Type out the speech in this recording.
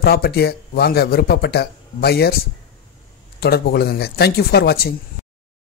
ப்ராப்பர்ட்டியை வாங்க விருப்பப்பட்ட பையர்ஸ் தொடர்பு கொள்ளுங்க. Thank you for வாட்சிங்.